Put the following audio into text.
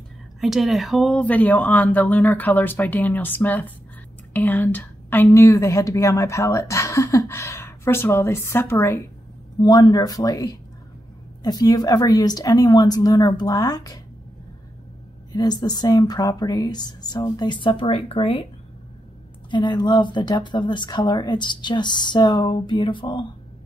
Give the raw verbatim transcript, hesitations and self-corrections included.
I did a whole video on the Lunar Colors by Daniel Smith, and I knew they had to be on my palette. First of all, they separate wonderfully. If you've ever used anyone's Lunar Black, it is the same properties. So they separate great. And I love the depth of this color. It's just so beautiful.